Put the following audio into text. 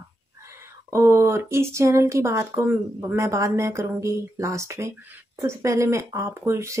और इस चैनल की बात को मैं बाद में करूँगी लास्ट में। सबसे पहले मैं आपको इस